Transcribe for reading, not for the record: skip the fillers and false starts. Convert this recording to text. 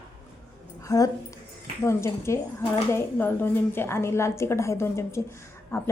हळद 2 चमचे, हळद आहे लाल 2 चमचे आणि लाल तिखट आहे 2 चमचे. आपल्या.